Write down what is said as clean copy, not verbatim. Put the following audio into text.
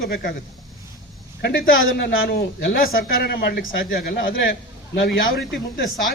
ಬೇಕಾಗುತ್ತೆ. ಖಂಡಿತ ಅದನ್ನು ನಾನು ಎಲ್ಲ ಸರ್ಕಾರನೇ ಮಾಡ್ಲಿಕ್ಕೆ ಸಾಧ್ಯ ಆಗಲ್ಲ. ಆದರೆ ನಾವು ಯಾವ ರೀತಿ ಮುಂದೆ.